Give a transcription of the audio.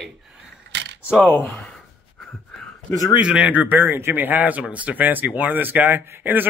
So, there's a reason Andrew Berry and Jimmy Haslam and Stefanski wanted this guy, and there's a